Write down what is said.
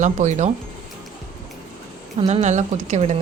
போயிடும். அதனால் நல்லா கொதிக்க விடுங்க.